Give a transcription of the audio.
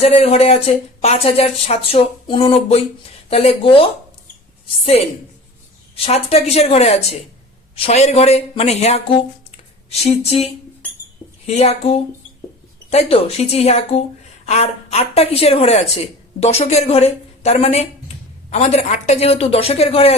হাজারের ঘরে আছে 5789। তাহলে গো সেন। 7টা কিসের ঘরে আছে? শয়ের ঘরে, মানে হিয়াকু, সিচি হিয়াকু, তাই তো? সিচি হিয়াকু। আর 8টা কিসের ঘরে আছে? দশকের ঘরে। তার মানে আমাদের 8টা যেহেতু দশকের ঘরে।